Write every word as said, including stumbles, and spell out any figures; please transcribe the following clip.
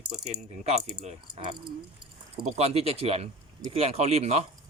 เปอร์เซ็นต์ถึง เก้าสิบ เลยนะครับ อุปกรณ์ที่จะเฉือนนี่คือการเข้าริมเนาะ